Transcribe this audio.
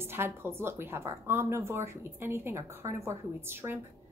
Tadpoles, look, we have our omnivore who eats anything, our carnivore who eats shrimp.